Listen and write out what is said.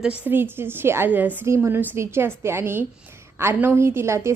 तर श्री म्हणून श्रीची असते आणि अर्णवही तिला ते.